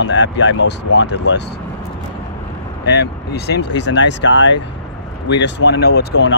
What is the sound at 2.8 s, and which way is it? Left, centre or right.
Speech, left.